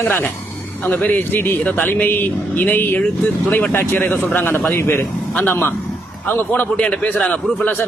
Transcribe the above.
அவங்க பேர் HDD, ஏதோ தலைமை இணை எழுத்து துணை வட்டாட்சியர் ஏதோ சொல்றாங்க அந்த பதவி பேர். அந்த அம்மா அவங்க போன போட்டு என்கிட்ட பேசுறாங்க. ப்ரூஃப் எல்லாம் சார்.